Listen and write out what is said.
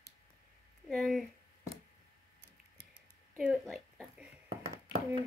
Then do it like that.